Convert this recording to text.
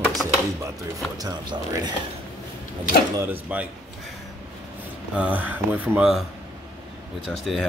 I said at least about 3 or 4 times already. I just love this bike. I went from which I still have.